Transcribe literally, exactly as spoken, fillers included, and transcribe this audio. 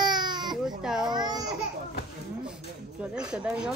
Chú chào. Rồi đấy sẽ đang.